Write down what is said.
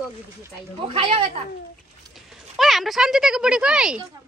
ओइ, हाम्रो सञ्जिताको बुढी खोइ?